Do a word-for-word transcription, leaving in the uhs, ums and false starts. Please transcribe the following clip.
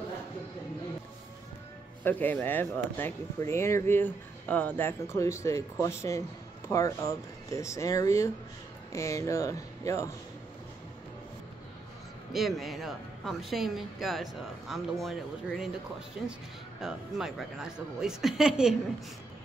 Okay, Mav, uh, thank you for the interview. Uh, that concludes the question part of this interview. And, uh, yo. Yeah, man, uh, I'm Shaman. Guys, uh, I'm the one that was reading the questions. Uh, you might recognize the voice. Yeah, man.